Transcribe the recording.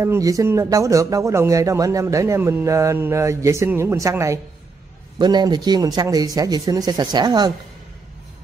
Em vệ sinh đâu có được, đâu có đồ nghề đâu mà anh em để anh em mình vệ sinh những bình xăng này. Bên em thì chuyên bình xăng thì sẽ vệ sinh nó sẽ sạch sẽ hơn.